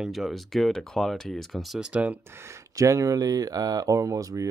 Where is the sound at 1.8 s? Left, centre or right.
Centre.